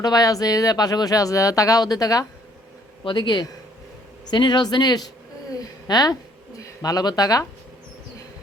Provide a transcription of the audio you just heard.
ভাই আছে, এই যে পাশে বসে আছে, তাকা ওদের, তাকা ওদিকে। চিনিস? চিনিস? হ্যাঁ, ভালো করে তাকা।